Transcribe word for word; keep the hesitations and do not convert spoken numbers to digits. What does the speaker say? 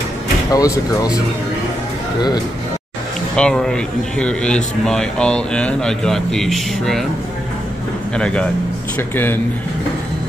How is it, girls? Good. All right, and here is my all-in. I got the shrimp, and I got chicken.